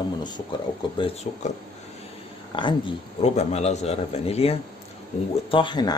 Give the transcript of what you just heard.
من السكر أو كوباية سكر، عندي ربع معلقه صغيرة فانيليا، وطاحن.